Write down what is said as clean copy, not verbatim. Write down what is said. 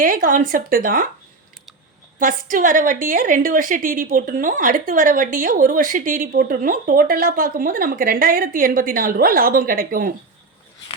Concept தான். First வர வட்டியை 2 வருஷம் டிடி போட்டுடணும், அடுத்து வர வட்டியை ஒரு வருஷம் டிடி போட்டுடணும். டோட்டலாக பார்க்கும்போது நமக்கு 2084 ரூபா லாபம் கிடைக்கும்.